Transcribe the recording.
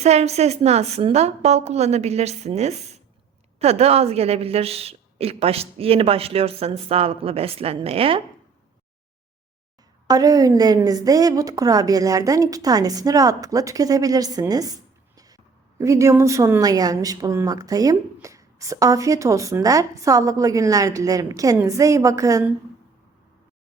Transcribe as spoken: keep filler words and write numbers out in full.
Servis esnasında bal kullanabilirsiniz. Tadı az gelebilir ilk baş, yeni başlıyorsanız sağlıklı beslenmeye. Ara öğünlerinizde bu kurabiyelerden iki tanesini rahatlıkla tüketebilirsiniz. Videomun sonuna gelmiş bulunmaktayım. Afiyet olsun der, sağlıklı günler dilerim. Kendinize iyi bakın.